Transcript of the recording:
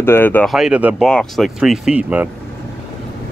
The height of the box like 3 feet, man.